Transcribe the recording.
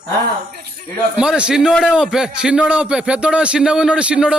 మరి చిన్నోడేమో పెద్దోడేమో చిన్నగా ఉన్నాడు, చిన్నోడేమో.